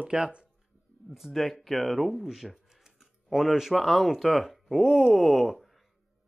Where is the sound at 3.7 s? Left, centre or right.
Centre.